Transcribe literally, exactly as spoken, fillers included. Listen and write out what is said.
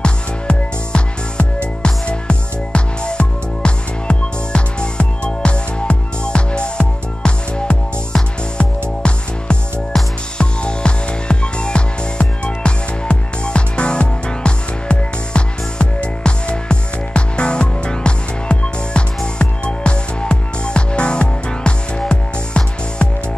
(no speech)